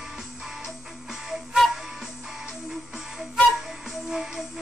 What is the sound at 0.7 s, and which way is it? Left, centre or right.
Music, centre.